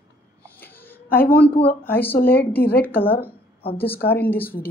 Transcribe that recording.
I want to isolate the red color of this car in this video.